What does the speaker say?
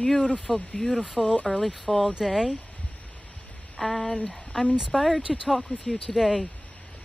Beautiful, beautiful early fall day. And I'm inspired to talk with you today.